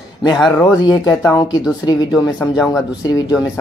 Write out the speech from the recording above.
मैं हर रोज़ ये कहता हूँ कि दूसरी वीडियो में समझाऊंगा, दूसरी वीडियो में।